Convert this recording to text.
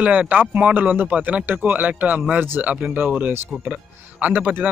இதில் top model வந்து பார்த்தீங்கன்னா டெக்கோ எலக்ட்ரா மெர்ஜ் அப்படின்ற ஒரு ஸ்கூட்டர். அந்த பற்றி தான்.